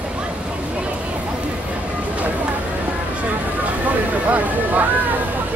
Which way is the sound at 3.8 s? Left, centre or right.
Right.